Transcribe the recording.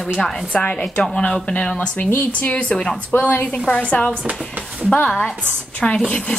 We got inside. I don't want to open it unless we need to, so we don't spoil anything for ourselves. But trying to get this